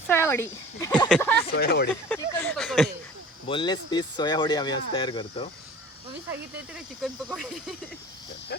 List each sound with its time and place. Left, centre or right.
0.1 s speech: centre
1.5 s speech: left
2.0 s speech: centre
3.4 s speech: centre
6.7 s speech: centre